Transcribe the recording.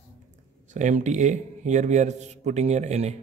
So MTA, here we are putting here Na.